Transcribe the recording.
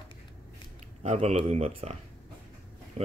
Al pran lòt remote sa.